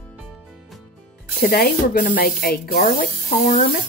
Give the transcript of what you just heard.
Today we're going to make a garlic parm